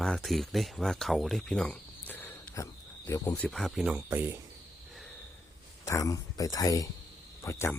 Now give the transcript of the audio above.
ว่าถือเด้ว่าเขาเด้พี่น้อง ครับ เดี๋ยวผมสิพาพี่น้องไป ถามไปไทย พอจำ